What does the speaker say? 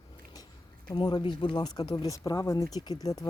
Тому робіть, будь ласка, добрі справи не тільки для тварин.